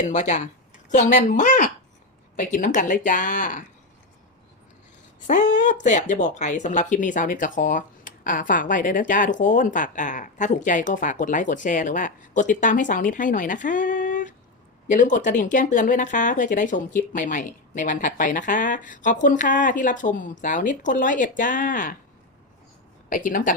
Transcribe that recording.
นบ่จ้าเครื่องแน่นมาก ไปกินนำกันเลยจ้า แซ่บแซ่บอย่าบอกใครสำหรับคลิปนี้สาวนิดก็ขอฝากไว้ได้แล้วจ้าทุกคนฝากถ้าถูกใจก็ฝากกดไลค์กดแชร์หรือว่ากดติดตามให้สาวนิดให้หน่อยนะคะ อย่าลืมกดกระดิ่งแจ้งเตือนด้วยนะคะ เพื่อจะได้ชมคลิปใหม่ๆ ในวันถัดไปนะคะ ขอบคุณค่ะที่รับชมสาวนิดคนร้อยเอ็ดจ้า ไปกินนำกัน